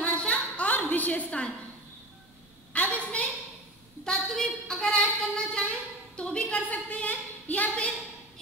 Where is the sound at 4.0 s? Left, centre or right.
Centre.